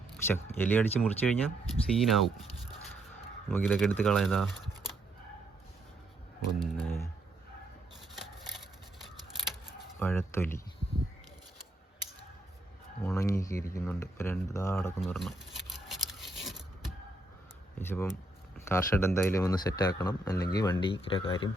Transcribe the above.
പക്ഷെ എലി അടിച്ച് മുറിച്ച് കഴിഞ്ഞാൽ സീനാവും. നമുക്കിതൊക്കെ എടുത്ത് കളയതാ. ഒന്ന് പഴത്തൊലി ഉണങ്ങിയിരിക്കുന്നുണ്ട്. ഇപ്പം രണ്ട് ഇതാ അടക്കുന്ന ഒരെണ്ണം. ഇപ്പം കാർ ഷെഡ് എന്തായാലും ഒന്ന് സെറ്റാക്കണം, അല്ലെങ്കിൽ വണ്ടിയുടെ കാര്യം.